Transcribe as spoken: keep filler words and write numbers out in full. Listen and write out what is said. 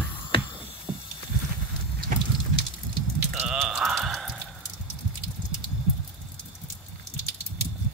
Uh.